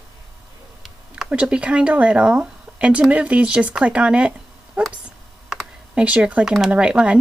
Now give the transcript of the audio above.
which will be kind of little. And to move these, just click on it. Whoops. Make sure you're clicking on the right one.